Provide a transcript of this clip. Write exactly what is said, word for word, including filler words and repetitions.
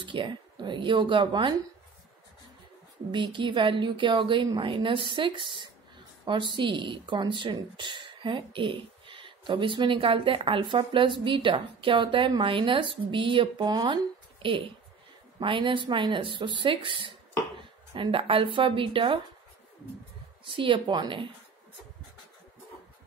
किया है। तो ये होगा वन, बी की वैल्यू क्या हो गई माइनस सिक्स और सी कांस्टेंट है ए। तो अब इसमें निकालते हैं alpha plus beta क्या होता है, minus b upon a, minus minus तो six and alpha beta c upon a.